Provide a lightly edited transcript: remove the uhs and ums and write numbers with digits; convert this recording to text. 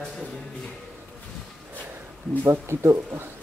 बाकी तो।